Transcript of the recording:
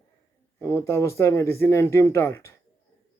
এমত অবস্থায় medicine অ্যান্টিম tart.